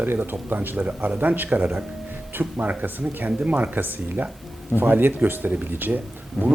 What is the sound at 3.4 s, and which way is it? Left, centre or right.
Speech, right.